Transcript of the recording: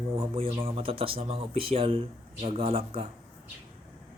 Mo yung mga matatas na mga opisyal, gagalang ka.